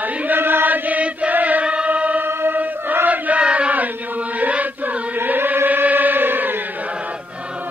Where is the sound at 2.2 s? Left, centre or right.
Right.